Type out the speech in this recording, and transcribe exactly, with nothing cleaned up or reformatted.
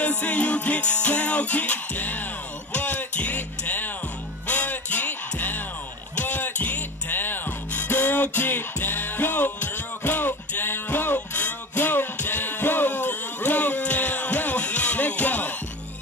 See you get down, get down. What? Get down. What? Get down. What? Get down. Girl, get down. Go, Girl, go, down. Go, go, go, go, go, let go.